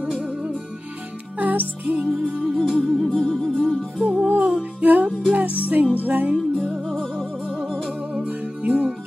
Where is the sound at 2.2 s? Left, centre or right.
Centre.